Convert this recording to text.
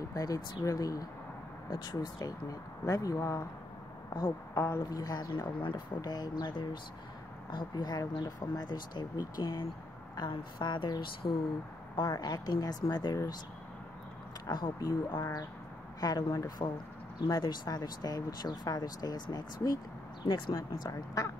But it's really a true statement. Love you all. I hope all of you having a wonderful day. Mothers, I hope you had a wonderful Mother's Day weekend. Fathers who are acting as mothers, I hope you are had a wonderful Mother's Father's Day, which your Father's Day is next week. Next month, I'm sorry.